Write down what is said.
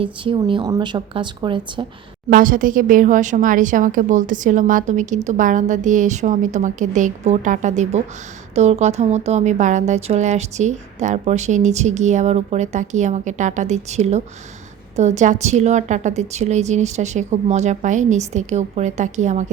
দিচ্ছি, উনি অন্য সব কাজ করেছে। বাসা থেকে বের হওয়ার সময় আরিশ আমাকে বলতেছিল, মা তুমি কিন্তু বারান্দা দিয়ে এসো, আমি তোমাকে দেখবো, টাটা দিব। তো ওর কথা মতো আমি বারান্দায় চলে আসছি। তারপর সে নিচে গিয়ে আবার উপরে তাকিয়ে আমাকে টাটা দিচ্ছিল। তো যাচ্ছিল আর টাটা দিচ্ছিল, এই জিনিসটা সে খুব মজা পায়, নিচ থেকে উপরে তাকিয়ে আমাকে।